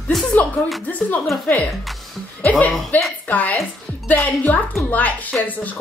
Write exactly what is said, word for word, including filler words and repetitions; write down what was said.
This is not going, this is not gonna fit. If oh. it fits, guys, then you have to like, share, and subscribe.